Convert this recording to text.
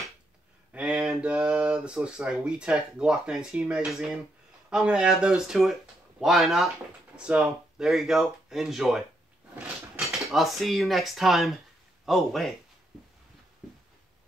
And this looks like WeTech Glock 19 magazine. I'm going to add those to it. Why not? So there you go. Enjoy. I'll see you next time. Oh, wait.